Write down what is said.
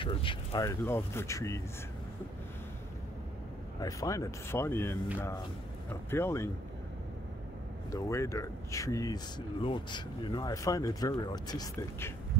Church. I love the trees. I find it funny and appealing the way the trees looks. You know, I find it very artistic.